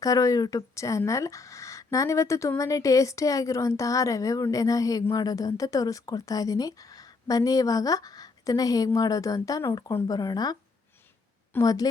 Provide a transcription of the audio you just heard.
ಕರೋ YouTube channel. ನಾನಿವತ್ತು ತುಂಬಾ ಟೇಸ್ಟಿಯಾಗಿರುವಂತಹ ರವೆ ಉಂಡೆನ ಹೇಗೆ ಮಾಡೋದು ಅಂತ ತೋರಿಸ್ಕೊಡ್ತಾ ಇದ್ದೀನಿ. ಬನ್ನಿ, ಇವಾಗ ಇದನ್ನು ಹೇಗೆ ಮಾಡೋದು ಅಂತ ನೋಡ್ಕೊಂಡು ಬರೋಣ. ಮೊದಲಿಗೆ.